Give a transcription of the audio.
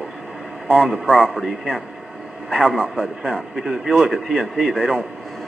On the property. You can't have them outside the fence, because if you look at TNT, they don't.